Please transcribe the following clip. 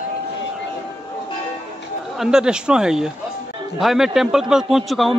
अंदर रेस्टोरेंट है ये। भाई मैं टेम्पल के पास पहुंच चुका हूँ।